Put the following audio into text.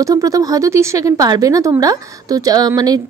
প্রথম প্রথম হয়তো 30 সেকেন্ড পারবে না তোমরা, তো মানে।